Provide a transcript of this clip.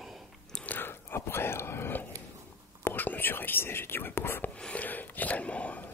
Après, bon, je me suis révisé, j'ai dit ouais, bof. Finalement,